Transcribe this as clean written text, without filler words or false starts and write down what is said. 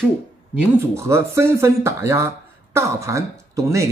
数、宁组合纷纷打压，大盘都那个。